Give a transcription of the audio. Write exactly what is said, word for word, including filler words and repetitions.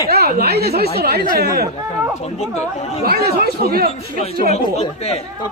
야, 라인에 서 있어, 라인에. 전봇대. 라인에 서 있어, 그냥 신경 쓰지 말고. 떡대.